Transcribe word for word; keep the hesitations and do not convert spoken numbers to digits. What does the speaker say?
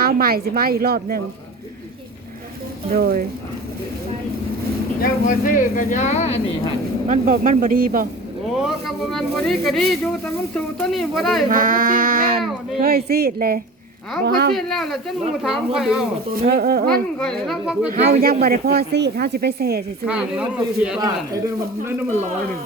เอาใหม่สิมาอีกรอบหนึ่งโดย เจ้าบ่ซื้อก็ยาอันนี้ฮะ มันบ่มันบ่ดีบ่ โอ้ก็บ่มันบ่ดีก็ดีอยู่แต่มันสู้ตัวนี้บ่ได้ ม เขาก็ซีดแล้วนี่ เคยซีดเลย เอาก็ซีดแล้วล่ะจนหมู่ถามข่อยเอา เออเออเออ มันข่อยแล้วก็ไป เฮายังบ่ได้พ่อซีดเฮาสิไปแส่ซื่อ ข้างน้องมาเขียน ไอ้นั่นมันนั่นมันร้อยหนึ่ง